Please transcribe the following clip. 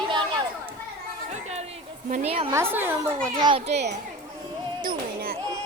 မနေ့ကမဆုရုံဘဝထားတွေ့ရသူ့ဝင်နဲ့။